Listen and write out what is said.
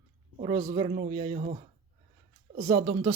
Розвернув я його задом до.